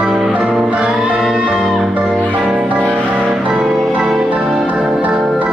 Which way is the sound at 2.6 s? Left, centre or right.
Right.